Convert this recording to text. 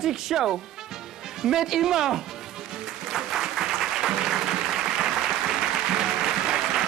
Show met Imo.